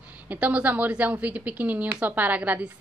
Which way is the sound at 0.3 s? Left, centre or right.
Centre.